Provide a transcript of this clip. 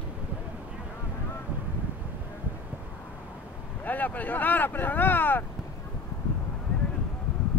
Dale a presionar, a presionar.